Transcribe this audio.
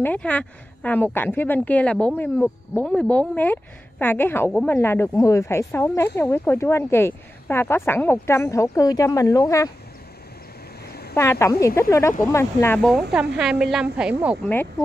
M ha. Và một cạnh phía bên kia là 44 m và cái hậu của mình là được 10,6 m nha quý cô chú anh chị. Và có sẵn 100 thổ cư cho mình luôn ha. Và tổng diện tích lô đất của mình là 425,1 m.